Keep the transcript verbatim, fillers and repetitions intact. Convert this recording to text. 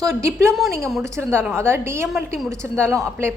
So diploma நீங்கள் முடிச்சிருந்தாலும், அதாவது DMLT முடிச்சிருந்தாலும் apply.